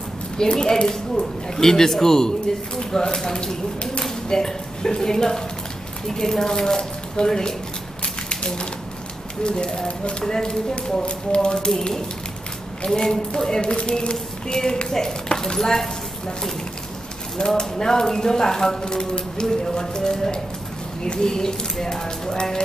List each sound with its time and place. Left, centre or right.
0.5 s speech: left
9.4 s speech: left
10.7 s speech: left
14.5 s speech: left
17.5 s speech: left